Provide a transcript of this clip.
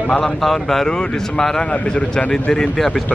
Malam tahun baru di Semarang, habis hujan rintik-rintik, habis.